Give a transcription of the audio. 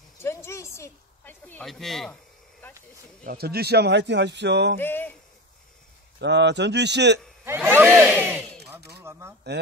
전주희 씨. 파이팅! 자, 전주희 씨 한번 화이팅 하십시오. 네. 자, 전주희 씨. 화이팅! 네.